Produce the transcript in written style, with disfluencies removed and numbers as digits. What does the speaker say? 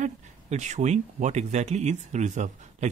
It's showing what exactly is reserved. Like